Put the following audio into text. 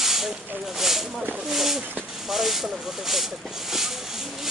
Para ito nag-rotate.